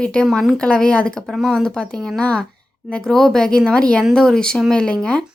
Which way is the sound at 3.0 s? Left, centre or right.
Centre.